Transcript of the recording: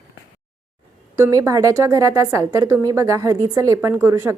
तुम्ही भाड्याच्या घरात असाल तर तुम्ही बघा हळदीचं लेपन करू शकता.